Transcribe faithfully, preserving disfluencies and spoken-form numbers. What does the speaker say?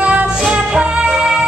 Champagne.